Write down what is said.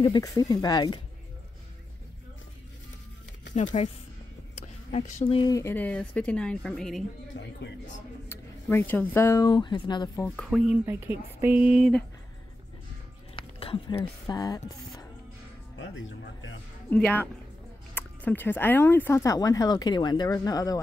A big sleeping bag. No price. Actually, it is 59 from 80. It's on clearance. Rachel Zoe. Here's another full queen by Kate Spade. Comforter sets. A lot of these are marked down. Yeah. Some chairs. I only saw that one Hello Kitty one. There was no other one.